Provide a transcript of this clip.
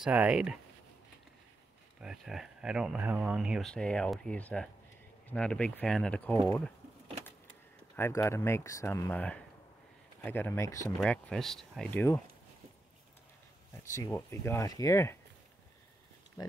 Side. But I don't know how long he'll stay out. He's not a big fan of the cold. I've got to make some. I got to make some breakfast. I do. Let's see what we got here.